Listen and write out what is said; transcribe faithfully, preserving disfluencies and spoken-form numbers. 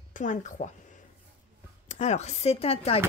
Point de croix. Alors, c'est un tag.